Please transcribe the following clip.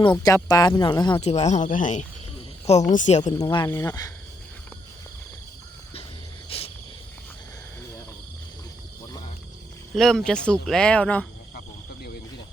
นกจับปลาพี่น้องแล้วเฮาที่ว่าเฮาไปให้ พ่อของเสี่ยวเพิ่นเมื่อวานนี้เนาะ เริ่มจะสุกแล้วเนาะ ครับผมแป๊บเดียวเองพี่เนี่ย